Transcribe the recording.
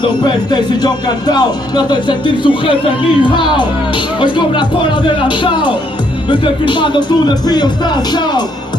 Pestes y yo encantado, me hacen sentir su jefe, ni hao. Hoy cobras por adelantado, vete firmando tu desvío, estás out.